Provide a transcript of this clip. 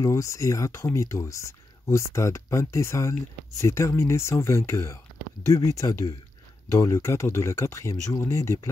Los et Atromitos au stade Pantessal s'est terminé sans vainqueur, 2-2, dans le cadre de la quatrième journée des